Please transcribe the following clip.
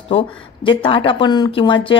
असतो. जे ताट आपण किंवा जे